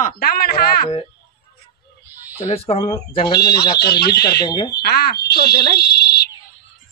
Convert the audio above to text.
दामन। हाँ। चलो इसको हम जंगल में ले जाकर रिलीज कर देंगे। हाँ। छोड़ दे।